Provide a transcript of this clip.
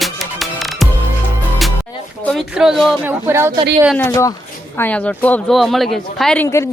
તો મિત્રો, જો અમે ઉપર આવતા રહીએ અને જો અહીંયા જો ટોપ જોવા મળી ગઈ છે. ફાયરિંગ કરી.